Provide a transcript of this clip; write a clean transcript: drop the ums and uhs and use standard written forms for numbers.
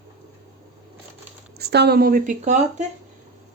Ставимо випікати.